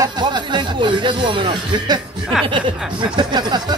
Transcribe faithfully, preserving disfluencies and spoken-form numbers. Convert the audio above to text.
Bob Dylan kuuluu, mitäs huomenna?